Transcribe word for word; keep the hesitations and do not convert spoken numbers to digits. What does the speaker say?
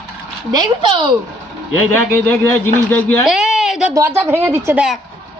দেখবি তো। এই দেখ, এই দেখ, দেখ জিনিস দেখবি আয়। এই দরজা ভেঙে দিচ্ছে দেখ।